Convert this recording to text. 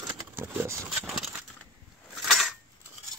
Like this.